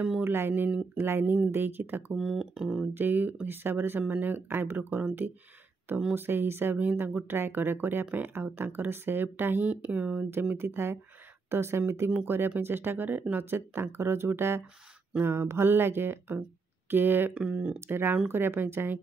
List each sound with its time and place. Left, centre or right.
0.2 s speech: right
2.1 s speech: centre
2.9 s speech: right
10.5 s speech: right
17.3 s speech: centre
17.7 s speech: right